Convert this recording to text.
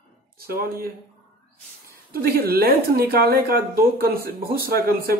सवाल ये है। तो देखिए लेंथ निकालने का दो कंसेप्ट, बहुत सारा कंसेप्ट।